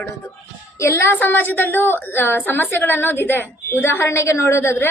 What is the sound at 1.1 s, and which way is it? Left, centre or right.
A woman's voice, left.